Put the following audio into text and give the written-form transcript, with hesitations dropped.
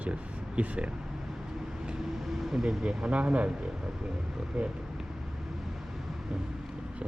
있어요. 근데 이제 하나하나 이제 나중에 또 해야 돼요. 그래서.